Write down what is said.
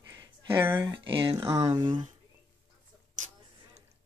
hair, and